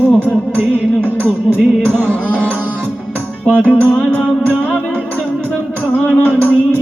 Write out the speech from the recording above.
മോഹത്തേനും കൊണ്ടേവാ. 14-ാം രാവിൽ ചന്തം കാണാൻ നീ.